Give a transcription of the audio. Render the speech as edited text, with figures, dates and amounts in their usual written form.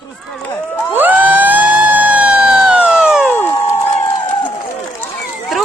Трускавець.